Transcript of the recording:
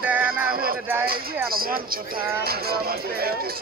Down out here today. We had a wonderful time. Enjoyed myself.